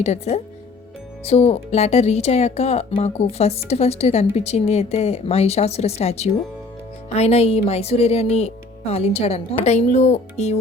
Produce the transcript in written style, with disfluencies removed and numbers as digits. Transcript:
Metres. So later reach అయ్యాక మాకు first కనిపించింది అయితే మహిషాసుర స్టాచ్యూ. ఆయన ఈ మైసూర్ ఏరియాని పాలించాడంట. ఆ టైంలో ఈ